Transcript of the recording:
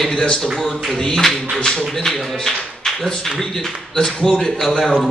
Maybe that's the word for the evening for so many of us. Let's read it. Let's quote it aloud.